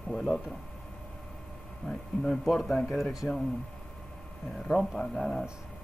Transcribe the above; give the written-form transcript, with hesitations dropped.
o el otro. Right? Y no importa en qué dirección rompa, ganas.